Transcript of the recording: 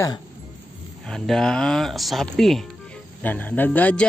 Ada sapi dan ada gajah.